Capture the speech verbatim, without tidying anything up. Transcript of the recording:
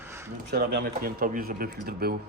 Przerabiamy klientowi, żeby filtr był.